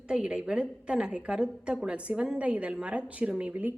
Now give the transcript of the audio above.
இடை வெளுத்த நகை கறுத்த குழல் சிவந்த இதழ் மரச்சிறுமி.